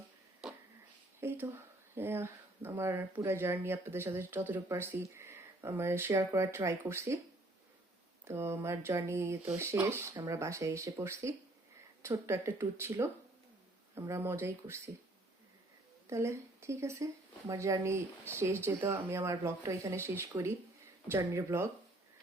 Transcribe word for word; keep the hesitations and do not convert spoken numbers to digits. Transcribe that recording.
এই তো আমার পুরো জার্নি আপনাদের সাথে যতটুকু পারছি আমার শেয়ার করার ট্রাই করছি। তো আমার জার্নি তো শেষ, আমরা বাসায় এসে পড়ছি। ছোট্ট একটা ট্যুর ছিল, আমরা মজাই করছি। তাহলে ঠিক আছে, আমার জার্নি শেষ, যেহেতু আমি আমার ব্লগটা এখানে শেষ করি, জার্নির ব্লগ।